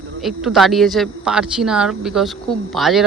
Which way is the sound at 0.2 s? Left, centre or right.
Centre.